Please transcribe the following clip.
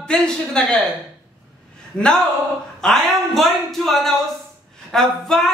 Dilsukhnagar. Now I am going to announce a